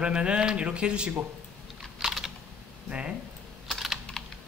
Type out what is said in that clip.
그러면은 이렇게 해주시고, 네.